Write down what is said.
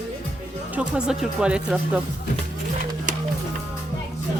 Çok fazla Türk var etrafta.